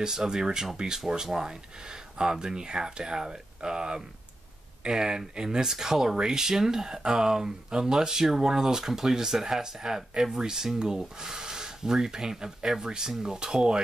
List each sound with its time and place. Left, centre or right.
0.0 s speech: centre